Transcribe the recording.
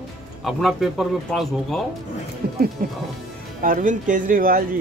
अपना पेपर में पास होगा। अरविंद केजरीवाल जी।